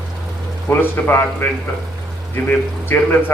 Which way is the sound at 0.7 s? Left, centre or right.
Left.